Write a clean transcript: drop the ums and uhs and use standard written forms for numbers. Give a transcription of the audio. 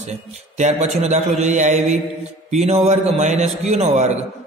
ત્યાર પછીનો દાખલો જોઈએ. આઈવી પીનો વર્ગ માઇનસ ક્યુનો વર્ગ.